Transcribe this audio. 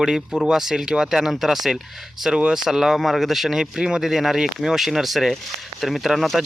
पूर्व असेल किंवा त्यानंतर असेल, सर्व सल्ला मार्गदर्शन हे फ्रीमध्ये देणारी एकमेव अशी नर्सरी आहे. तर मित्रांनो, आता.